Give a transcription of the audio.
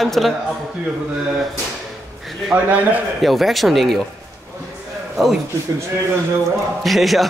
Ruimtelijk. De apparatuur voor de eyeliner. Ja, hoe werkt zo'n ding, joh? Oh. Je kunnen sturen en zo, hè? Ja.